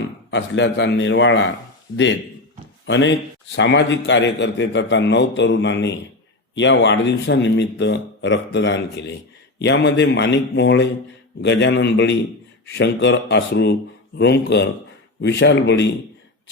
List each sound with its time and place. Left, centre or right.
0.3 s a man's voice: left
2.8 s a man's voice: left